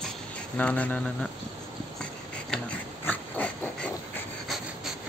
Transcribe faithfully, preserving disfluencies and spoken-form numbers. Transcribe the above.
No, no, no, no, no. No.